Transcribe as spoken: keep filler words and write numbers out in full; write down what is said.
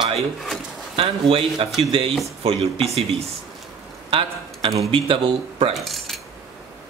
File and wait a few days for your P C Bs at an unbeatable price.